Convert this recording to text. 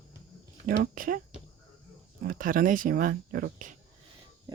이렇게 뭐 다른 애지만 이렇게.